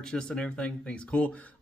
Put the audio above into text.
Purchase and everything. Things cool.